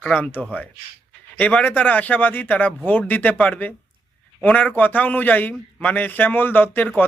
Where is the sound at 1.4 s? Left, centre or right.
Left.